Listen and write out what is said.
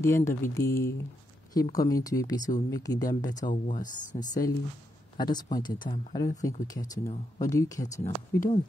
The end of the day, him coming to APC will make them better or worse. Sincerely, at this point in time, I don't think we care to know. Or do you care to know? We don't.